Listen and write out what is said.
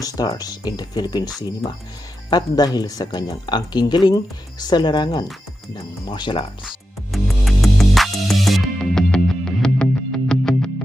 Stars in the Philippine cinema at dahil sa kanyang angking galing sa larangan ng martial arts.